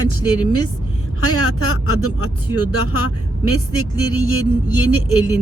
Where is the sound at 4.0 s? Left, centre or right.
Left.